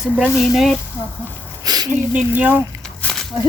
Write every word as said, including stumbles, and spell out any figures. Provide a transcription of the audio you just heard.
Sobrang init. El Niño.